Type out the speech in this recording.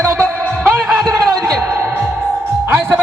দাও তো, ওইদিকে। আইএসএফ।